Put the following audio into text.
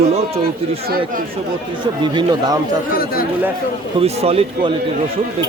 3400, 3100, 3200 বিভিন্ন দাম চাচ্ছে রসুনগুলো। খুবই সলিড কোয়ালিটির রসুন।